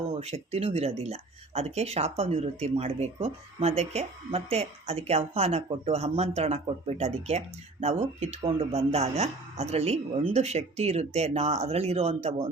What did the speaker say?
ಶಕ್ತಿಯೂ ಇರೋದಿಲ್ಲ. ಅದಕ್ಕೆ ಶಾಪ ನಿವೃತ್ತಿ ಮಾಡಬೇಕು. ಅದಕ್ಕೆ ಮತ್ತು ಅದಕ್ಕೆ ಆಹ್ವಾನ ಕೊಟ್ಟು ಆಮಂತ್ರಣ ಕೊಟ್ಬಿಟ್ಟು ಅದಕ್ಕೆ ನಾವು ಕಿತ್ಕೊಂಡು ಬಂದಾಗ ಅದರಲ್ಲಿ ಒಂದು ಶಕ್ತಿ ಇರುತ್ತೆ. ಅದರಲ್ಲಿರುವಂಥ.